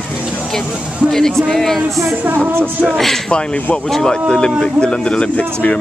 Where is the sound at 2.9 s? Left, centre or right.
Centre.